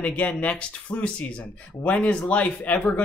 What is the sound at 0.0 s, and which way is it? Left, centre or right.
Speech, left.